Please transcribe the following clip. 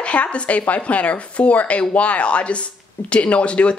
I've had this A5 planner for a while. I just didn't know what to do with